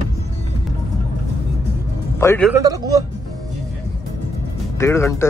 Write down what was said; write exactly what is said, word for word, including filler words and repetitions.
भाई डेढ़ घंटा लगूगा, डेढ़ घंटे।